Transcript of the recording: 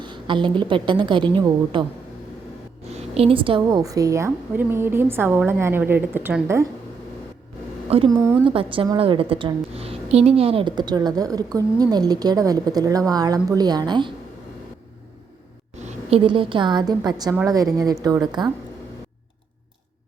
അല്ലെങ്കിൽ പെട്ടെന്ന് കരിഞ്ഞു പോകും കേട്ടോ. ഇനി സ്റ്റൗ ഓഫ് ചെയ്യാം. ഒരു മീഡിയം സവോള ഞാനിവിടെ എടുത്തിട്ടുണ്ട്. ഒരു 3 പച്ചമുളക് എടുത്തിട്ടുണ്ട്. ഇനി ഞാൻ എടുത്തിട്ടുള്ളത് ഒരു കുഞ്ഞു നെല്ലിക്കയുടെ വലിപ്പത്തിലുള്ള വാളംപുളിയാണ്. ഇതിലേക്ക് ആദ്യം പച്ചമുളക് അരിഞ്ഞത് ഇട്ട് കൊടുക്കാം.